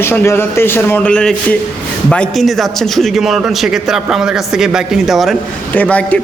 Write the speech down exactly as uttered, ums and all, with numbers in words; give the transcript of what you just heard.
দুই হাজার তেইশের মডেলের একটি বাইক কিনতে যাচ্ছেন সুজুকি মনোটন, সেক্ষেত্রে আপনারা আমাদের কাছ থেকে এই বাইকটি নিতে পারেন। তো এই বাইকটির।